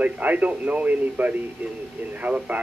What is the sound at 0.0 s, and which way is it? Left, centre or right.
A man's voice, right.